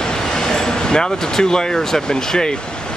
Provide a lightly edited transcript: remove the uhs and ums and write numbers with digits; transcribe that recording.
Now that the two layers have been shaped,